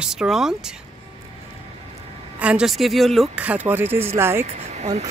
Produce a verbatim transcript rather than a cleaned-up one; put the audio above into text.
Restaurant and just give you a look at what it is like on.